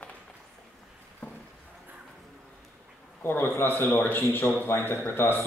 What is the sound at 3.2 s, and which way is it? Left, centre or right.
A man's voice, left.